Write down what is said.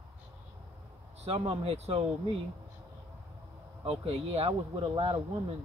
Some of them had told me, okay, yeah, I was with a lot of women.